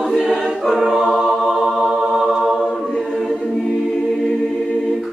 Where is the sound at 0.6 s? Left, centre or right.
Centre.